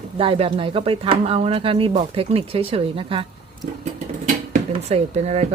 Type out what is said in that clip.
ได้แบบไหนก็ไปทำเอานะคะ นี่บอกเทคนิคเฉยๆนะคะ เป็นเศษเป็นอะไรก็